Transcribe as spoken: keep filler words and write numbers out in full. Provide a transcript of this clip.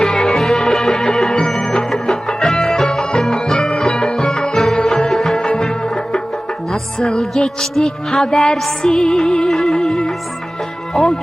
Nasıl geçti habersiz o.